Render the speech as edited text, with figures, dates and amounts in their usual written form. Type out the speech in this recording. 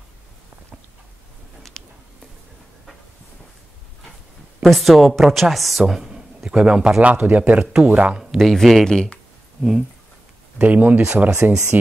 Questo processo di cui abbiamo parlato, di apertura dei veli dei mondi sovrasensibili,